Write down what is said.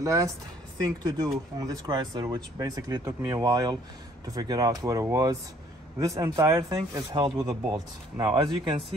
Last thing to do on this Chrysler, which basically took me a while to figure out what it was, this entire thing is held with a bolt. Now, as you can see,